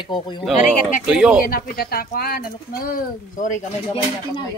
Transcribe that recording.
Oh, tuyo. Sorry, kamay-kamay na pag may.